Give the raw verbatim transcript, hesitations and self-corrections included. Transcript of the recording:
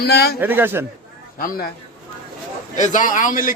এদিকে আসেন। সামনে এ যা আওয়ামী লীগ।